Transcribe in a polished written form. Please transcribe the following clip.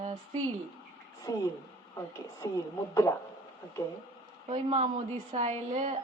Seal. Seal, okay, seal, മുദ്ര. Okay. അപ്പോൾ ഈ മാമോദീസായില്.